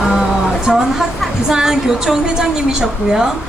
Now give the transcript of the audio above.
전 부산 교총 회장님이셨고요.